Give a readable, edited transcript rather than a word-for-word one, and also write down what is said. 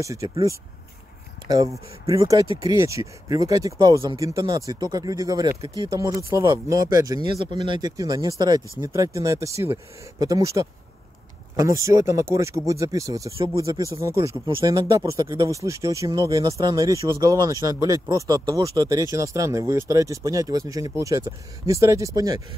Плюс привыкайте к речи, привыкайте к паузам, к интонации, то, как люди говорят, какие-то, может, слова. Но, опять же, не запоминайте активно, не старайтесь, не тратьте на это силы, потому что оно все это на корочку будет записываться, все будет записываться на корочку, потому что иногда просто, когда вы слышите очень много иностранной речи, у вас голова начинает болеть просто от того, что эта речь иностранная, вы ее стараетесь понять, у вас ничего не получается. Не старайтесь понять.